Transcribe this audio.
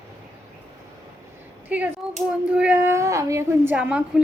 ঠিক আছে। ও বন্ধুরা, আমি এখন জামা খুলে।